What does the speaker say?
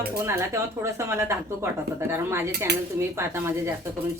Phone आला तेव्हा थोडंसं मला धाकधूक वाटत होतं, कारण माझे चॅनल तुम्ही पाहता, माझे जास्त करून.